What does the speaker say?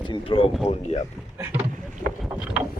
Pro phone છે આપણે.